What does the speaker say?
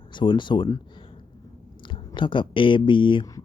0 0 เท่ากับ AB.